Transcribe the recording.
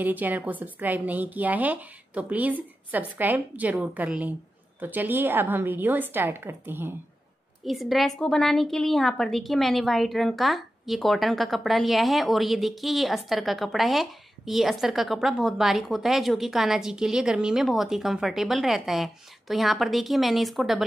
मेरे चैनल को सब्सक्राइब नहीं किया है तो प्लीज़ सब्सक्राइब ज़रूर कर लें। तो चलिए अब हम वीडियो स्टार्ट करते हैं। इस ड्रेस को बनाने के लिए यहाँ पर देखिए मैंने वाइट रंग का ये कॉटन का कपड़ा लिया है और ये देखिए ये अस्तर का कपड़ा है। ये अस्तर का कपड़ा बहुत बारीक होता है जो कि कान्हा जी के लिए गर्मी में बहुत ही कंफर्टेबल रहता है। तो यहाँ पर देखिए मैंने इसको डबल